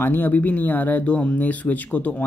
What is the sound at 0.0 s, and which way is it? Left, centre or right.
Speech, left.